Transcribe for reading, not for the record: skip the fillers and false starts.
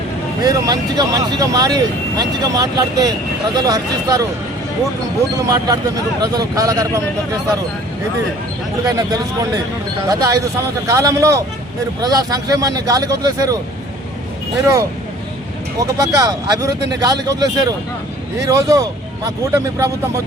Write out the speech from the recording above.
మీరు మంచిగా మనిషిగా మారి మంచిగా మాట్లాడితే ప్రజలు హర్షిస్తారు. బూతులు మాట్లాడితే మీకు ప్రజలు కాలగర్భంలో తొక్కేస్తారు. ఇది ఇప్పటికైనా తెలుసుకోండి. గత 5 సంవత్సరాల కాలంలో మీరు ప్రజా సంక్షేమాన్ని గాలికి వదిలేశారు. మీరు ఒక పక్క అభివృద్ధిని గాలికి వదిలేశారు. ఈరోజు మా కూటమి ప్రభుత్వం.